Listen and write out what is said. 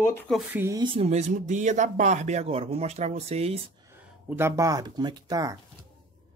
Outro que eu fiz no mesmo dia da Barbie agora. Vou mostrar a vocês o da Barbie, como é que tá.